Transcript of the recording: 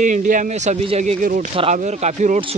India में सभी जगह के रोड ख़राब है और काफ़ी रोड।